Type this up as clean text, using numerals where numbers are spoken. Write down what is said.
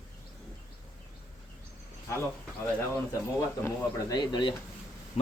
હાલો, હવે જવાનું છે મોવા, તો મોવા આપણે જઈએ દળિયા.